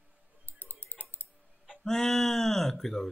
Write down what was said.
Ah ja, ik weet dat.